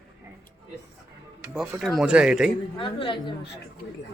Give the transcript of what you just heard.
বাফেটের মজা এটাই।